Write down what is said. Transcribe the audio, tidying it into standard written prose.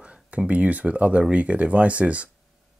can be used with other Rega devices.